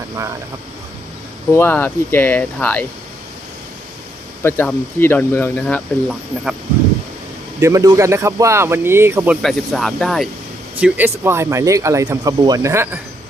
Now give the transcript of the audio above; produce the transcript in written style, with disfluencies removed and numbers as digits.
มานะครับ เพราะว่าพี่แกถ่าย ประจำที่ดอนเมืองนะฮะเป็นหลักนะครับ เดี๋ยวมาดูกันนะครับว่าวันนี้ขบวน 83 ได้ QSY หมายเลขอะไรทำขบวนนะฮะ